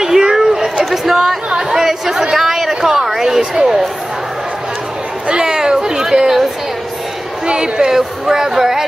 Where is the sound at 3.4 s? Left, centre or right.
Right.